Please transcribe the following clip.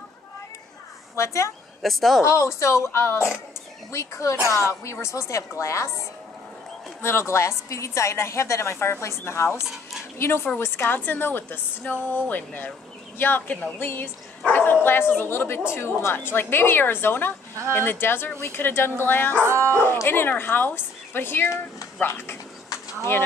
What's that? The stone. Oh, so we were supposed to have glass, little glass beads. I have that in my fireplace in the house. You know, for Wisconsin though, with the snow and the yuck and the leaves, I thought glass was a little bit too much. Like maybe Arizona, in the desert, we could have done glass. Oh. And in our house, but here, rock. You know.